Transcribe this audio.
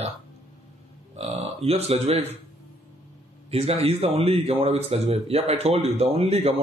You have Sludge Wave. He's the only Gamora with Sludge Wave. Yep, I told you, the only Gamora.